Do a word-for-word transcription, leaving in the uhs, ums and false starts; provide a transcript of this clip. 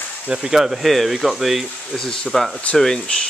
And if we go over here, we've got the, this is about a two inch.